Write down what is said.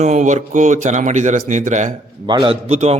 Work ಚೆನ್ನಾಗಿ ಮಾಡಿದ್ದಾರೆ ಸ್ನೇಹಿತರೆ, ಭಾಳ ಅದ್ಭುತವಾಗಿ.